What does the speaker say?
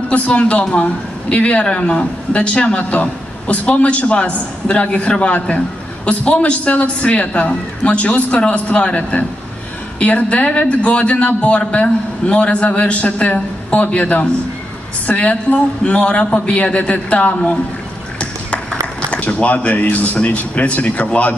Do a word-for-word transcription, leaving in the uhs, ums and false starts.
U svom doma i vjerujemo da ćemo to uz pomoć vas, dragi Hrvati, uz pomoć celog svijeta moći uskoro ostvariti. Jer devet godina borbe mora završiti pobjedom. Svjetlo mora pobijediti tamu. Vlade i izaslaniče predsjednika vlade.